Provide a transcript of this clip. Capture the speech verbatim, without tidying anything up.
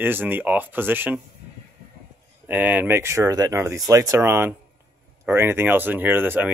Is in the off position, and make sure that none of these lights are on or anything else in here. This, I mean,